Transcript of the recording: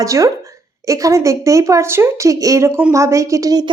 গাজর। এখানে দেখতেই পারছো ঠিক এইরকমভাবেই কেটে নিতে।